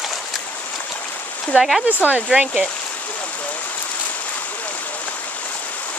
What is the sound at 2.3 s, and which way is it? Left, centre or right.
Speech, centre.